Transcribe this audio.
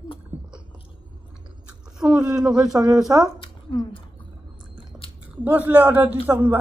सुँगुर लिनु गइसकेको छ। बोसले अर्डर दिइसक्नु।